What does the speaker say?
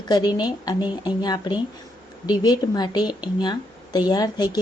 કરીને અને અહીંયા આપણે ડિબેટ માટે અહીંયા તૈયાર થઈ ગયા.